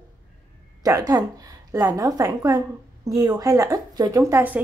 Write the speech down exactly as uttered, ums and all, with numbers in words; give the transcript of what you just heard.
trở thành là nó phản quang nhiều hay là ít, rồi chúng ta sẽ.